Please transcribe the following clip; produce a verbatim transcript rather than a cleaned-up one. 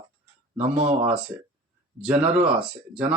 ನಮ್ಮ ಆಸೆ, ಜನರ ಆಸೆ. ಜನ.